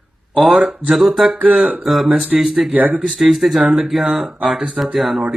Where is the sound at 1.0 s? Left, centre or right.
Centre.